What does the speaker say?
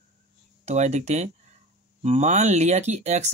तो आइए देखते हैं। मान लिया कि x।